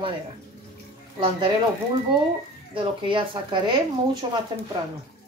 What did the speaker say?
Manera. Plantaré los bulbos de los que ya sacaré mucho más temprano.